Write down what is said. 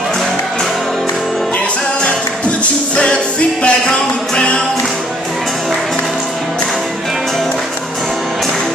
Guess I'll have to put your fat feet back on the ground.